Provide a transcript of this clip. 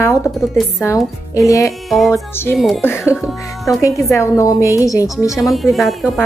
Alta proteção, ele é ótimo. Então quem quiser o nome aí, gente, me chama no privado que eu passo.